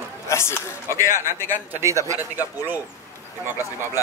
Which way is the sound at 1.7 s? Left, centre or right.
Right.